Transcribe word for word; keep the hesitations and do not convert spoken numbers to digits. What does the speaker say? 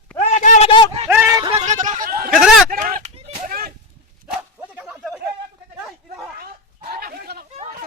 গেছে না?